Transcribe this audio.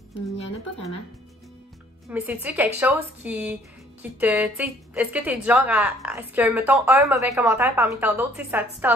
Il y en a pas vraiment. Mais c'est-tu quelque chose qui te, tu sais, est-ce que t'es du genre à, est-ce que, mettons, un mauvais commentaire parmi tant d'autres, tu sais, ça a-tu